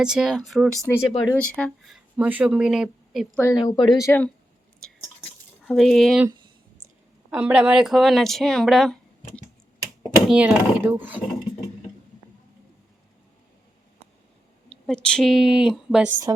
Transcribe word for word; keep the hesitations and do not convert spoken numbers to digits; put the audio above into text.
છે, ફ્રૂટ્સ નીચે પડ્યું છે, મોસંબીને એપલ ને એવું પડ્યું છે. હવે આમળા મારે ખાવાના છે, આમળા અહીંયા રાખી દઉં. પછી બસ.